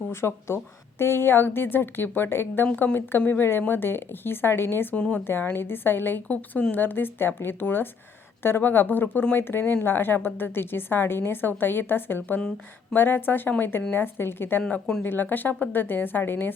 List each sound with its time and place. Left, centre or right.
0.1 s speech: left
4.9 s speech: centre
5.2 s speech: left
14.6 s speech: centre
15.0 s speech: left